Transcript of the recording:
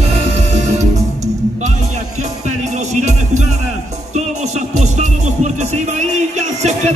Vaya, qué peligrosidad de jugada. Todos apostábamos porque se iba ahí, ya se quedó.